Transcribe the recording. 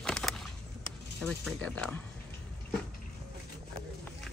They look pretty good though.